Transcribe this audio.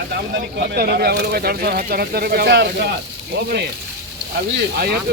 17 રૂપિયા બોલો ભાઈ, 317, 17 રૂપિયા, 18, 19. આ એક.